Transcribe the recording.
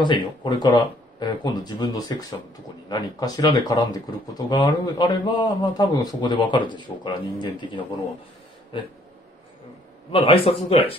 ませんよ。これから、今度自分のセクションのとこに何かしらで絡んでくることがあれば、まあ多分そこでわかるでしょうから、人間的なものは。ね。まだ挨拶ぐらいし